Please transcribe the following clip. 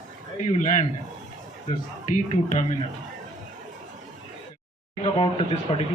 Where you land, this T2 terminal. About this particular.